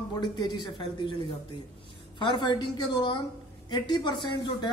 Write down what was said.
बड़ी तेजी से फैलती हुई चली जाती है। फायर फाइटिंग के दौरान 80% जो डेथ।